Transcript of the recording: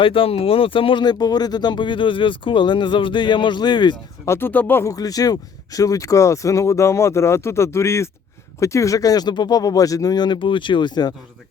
Хай там воно це можна і поговорити там по відеозв'язку, але не завжди є можливість. А тут абах включив Шелудька, свиновода аматора, а тут турист. Хотів ще, звісно, попа побачити, але у нього не вийшло.